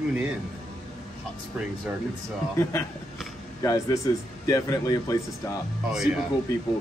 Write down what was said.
Tune in, Hot Springs, Arkansas. Guys, this is definitely a place to stop. Oh, super cool people.